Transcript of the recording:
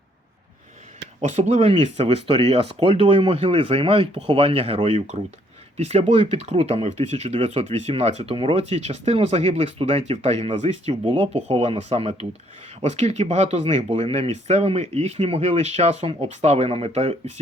Особливе місце в історії Аскольдової могили займають поховання героїв Крут. Після бою під Крутами в 1918 році частину загиблих студентів та гімназистів було поховано саме тут. Оскільки багато з них були не місцевими, їхні могили з часом, обставинами та всі.